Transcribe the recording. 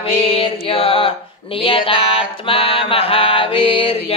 वीर्यो नियतात्मा महावीर्यो।